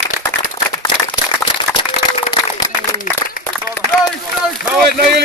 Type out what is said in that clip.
Nou, naar jullie.